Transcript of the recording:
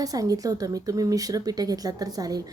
सांगितलं होतं मी, तुम्ही मिश्र पिठं घेतला तर चालेल.